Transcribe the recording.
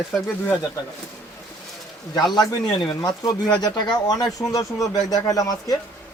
থাকবে 2000 টাকা। যার লাগবে নিয়ে নেবেন, মাত্র 2000 টাকা। অনেক সুন্দর সুন্দর ব্যাগ দেখাইলাম আজকে।